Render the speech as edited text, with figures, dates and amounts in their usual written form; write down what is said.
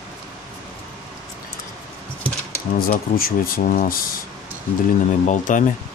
Она закручивается у нас длинными болтами.